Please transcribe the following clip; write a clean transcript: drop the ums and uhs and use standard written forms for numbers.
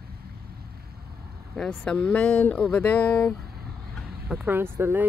There's some men over there across the lake.